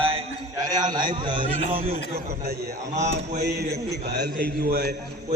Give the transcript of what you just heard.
ત્યારે આ લાઈફ રિંગનો અમે ઉપયોગ કરતા જઈએ. આમાં કોઈ વ્યક્તિ ઘાયલ થઈ ગયું હોય, કોઈ.